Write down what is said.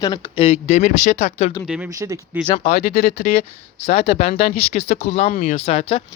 Tane demir bir şey taktırdım. Demir bir şey de kilitleyeceğim. ADD elektriği zaten benden hiç kimse kullanmıyor zaten.